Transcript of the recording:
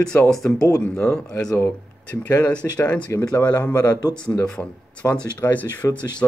Pilze aus dem Boden, ne? Also Tim Kellner ist nicht der Einzige. Mittlerweile haben wir da Dutzende von. 20, 30, 40.